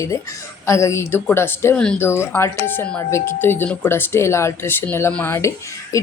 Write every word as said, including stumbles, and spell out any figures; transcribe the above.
ಇದೆ. ಹಾಗಾಗಿ ಇದು ಕೂಡ ಅಷ್ಟೇ ಒಂದು ಆಲ್ಟ್ರೇಷನ್ ಮಾಡಬೇಕಿತ್ತು. ಇದನ್ನು ಕೂಡ ಅಷ್ಟೇ ಎಲ್ಲ ಆಲ್ಟ್ರೇಷನ್ ಎಲ್ಲ ಮಾಡಿ.